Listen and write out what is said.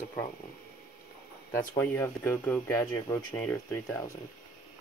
A problem. That's why you have the Go Go Gadget Roachinator 3000.